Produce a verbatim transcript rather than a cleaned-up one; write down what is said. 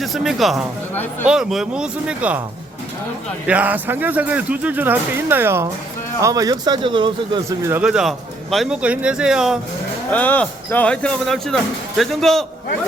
맛있습니까? 오늘 뭐 먹었습니까? 야, 삼겹살 그래 두 줄줄 학교 있나요? 아마 역사적으로 없을 것 같습니다. 그죠? 많이 먹고 힘내세요. 어, 자, 화이팅 한번 합시다. 대전고!